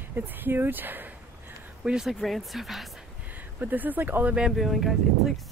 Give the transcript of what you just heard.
It's huge. We just like ran so fast. But this is like all the bamboo, and guys, it's like